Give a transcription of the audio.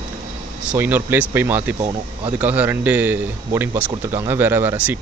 So இன்னொரு place போய் மாற்றி போகணும். அதுக்காக 2 போர்டிங் பாஸ் கொடுத்துருக்காங்க, வேறு வேறு சீட்.